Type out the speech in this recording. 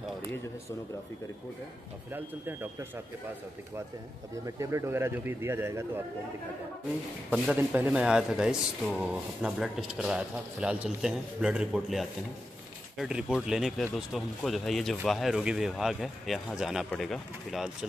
और ये जो है सोनोग्राफी का रिपोर्ट है। और फिलहाल चलते हैं डॉक्टर साहब के पास और दिखवाते हैं। अभी हमें टेबलेट वगैरह जो भी दिया जाएगा तो आपको हम दिखाते हैं। 15 दिन पहले मैं आया था गाइस, तो अपना ब्लड टेस्ट करवाया था। फिलहाल चलते हैं, ब्लड रिपोर्ट ले आते हैं। ब्लड रिपोर्ट लेने के लिए दोस्तों हमको जो है ये जो बाह्य रोगी विभाग है यहाँ जाना पड़ेगा। फिलहाल।